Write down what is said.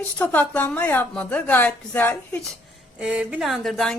Hiç topaklanma yapmadı. Gayet güzel. Hiç blenderdan.